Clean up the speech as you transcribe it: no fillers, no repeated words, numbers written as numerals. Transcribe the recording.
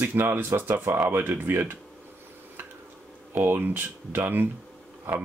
Signal ist, was da verarbeitet wird. Und dann haben